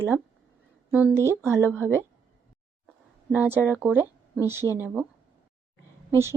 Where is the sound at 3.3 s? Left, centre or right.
Centre.